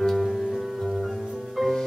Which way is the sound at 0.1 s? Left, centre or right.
Centre.